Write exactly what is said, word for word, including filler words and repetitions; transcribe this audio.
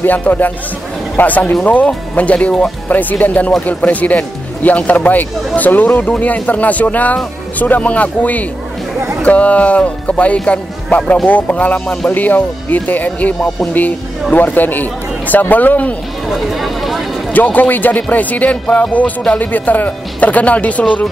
Subianto dan Pak Sandi Uno menjadi presiden dan wakil presiden yang terbaik. Seluruh dunia internasional sudah mengakui ke kebaikan Pak Prabowo, pengalaman beliau di T N I maupun di luar T N I. Sebelum Jokowi jadi presiden, Prabowo sudah lebih ter, terkenal di seluruh